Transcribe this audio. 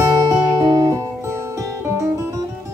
(no speech)